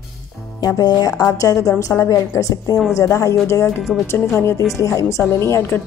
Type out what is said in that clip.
यहाँ पे आप चाहे तो गर्म मसाला भी ऐड कर सकते हैं, वो ज़्यादा हाई हो जाएगा क्योंकि बच्चों ने खानी होती है, इसलिए हाई मसाले नहीं ऐड करते।